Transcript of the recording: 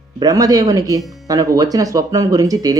బ్రహ్మదేవునికి తనకు వచ్చిన స్వప్నం గురించి.